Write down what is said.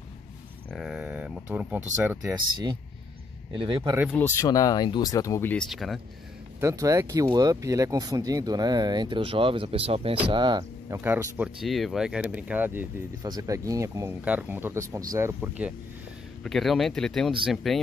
Motor 1.0 TSI. Ele veio para revolucionar a indústria automobilística, né? Tanto é que o Up ele é confundido, né? Entre os jovens, o pessoal pensa, ah, é um carro esportivo, aí querem brincar de fazer peguinha com um carro com motor 2.0, por quê? Porque realmente ele tem um desempenho.